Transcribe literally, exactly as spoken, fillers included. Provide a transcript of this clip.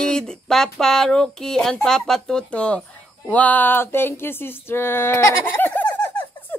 Papa Rocky and Papa Tuto. Wow, thank you, sister.